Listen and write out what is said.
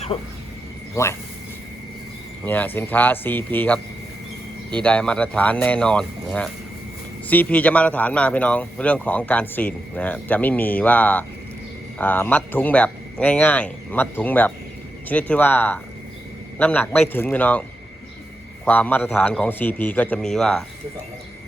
ห่วย เนี่ยสินค้า CP ครับ ที่ได้มาตรฐานแน่นอนนะฮะ CP จะมาตรฐานมากพี่น้องเรื่องของการซีลนะฮะจะไม่มีว่า มัดถุงแบบง่ายๆ มัดถุงแบบชนิดที่ว่า น้ำหนักไม่ถึงพี่น้อง ความมาตรฐานของ CP ก็จะมีว่า